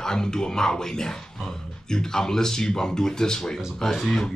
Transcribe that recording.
I'm gonna do it my way now. I'm gonna listen to you, but I'm gonna do it this way. As opposed to you.